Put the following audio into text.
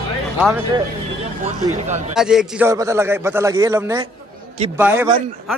हाँ वैसे आज एक चीज और पता लगी है लव ने कि बाय वन।